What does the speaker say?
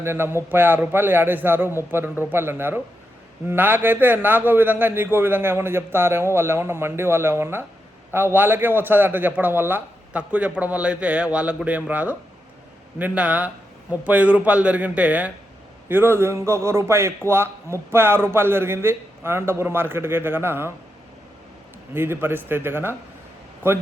నిన్న 36 రూపాయలు ఆడేశారు, 32 రూపాయలు అన్నారు. నాకైతే నాకో విధంగా నీకో విధంగా ఏమన్నా చెప్తారేమో వాళ్ళు, ఏమన్నా మండి వాళ్ళు ఏమన్నా వాళ్ళకేం వస్తుంది అట్లా చెప్పడం వల్ల, తక్కువ చెప్పడం వల్ల అయితే వాళ్ళకు కూడా ఏం రాదు. నిన్న 35 రూపాయలు జరిగింటే ఈరోజు ఇంకొక రూపాయి ఎక్కువ 36 రూపాయలు జరిగింది అనంతపురం మార్కెట్కి అయితే కన్నా. ఇది పరిస్థితి అయితే కన్నా. కొంచెం.